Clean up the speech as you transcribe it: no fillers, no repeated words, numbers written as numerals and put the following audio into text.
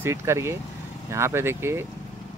Seat करिए। यहाँ पे देखिए।